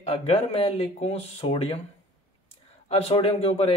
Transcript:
अगर मैं लिखूं सोडियम, अब सोडियम के ऊपर।